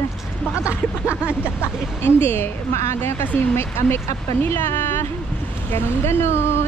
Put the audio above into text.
Baka tayo pa lang andyan tayo. Hindi, maaga kasi yung make up pa nila. Ganon ganon.